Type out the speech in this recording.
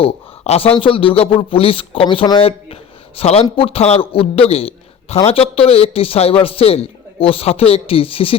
Asansol Durgapur police commissionerate Salanpur থানার উদ্যোগে থানা চত্বরে একটি সাইবার সেল ও সাথে একটি সিসি।